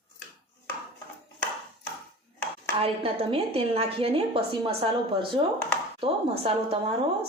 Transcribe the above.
આ રીતના તમે તેલ નાખી અને પછી મસાલો ભરજો તો મસાલો તમારો.